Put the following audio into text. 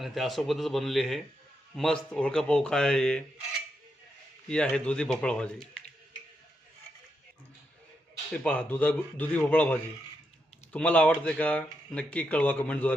आणि त्यासोबतच बनवली आहे मस्त. ओळखा पाहू काय आहे. ही आहे दुधी भोपळा भाजी. हे पहा, दुधी भोपळा भाजी तुम्हाला आवडते का? नक्की कळवा कमेंटद्वारे.